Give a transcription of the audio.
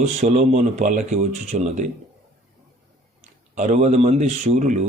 సొలొమోను పల్లకి వచ్చుచున్నది. 60 మంది శూరులు.